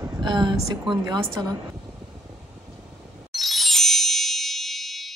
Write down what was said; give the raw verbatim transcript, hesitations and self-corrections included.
uh, secunde ostalo.